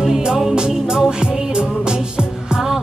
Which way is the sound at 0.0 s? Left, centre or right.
Centre.